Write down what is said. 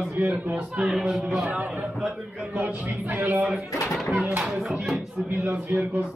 Zwierko, stół numer 2. Koćwin Kielar, Pieniaszewski, Sybilla Zwierko,